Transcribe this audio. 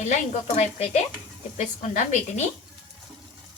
ఇలా ఇంకొక వైపుకి అయితే తిప్పేసుకుందాం వీటిని.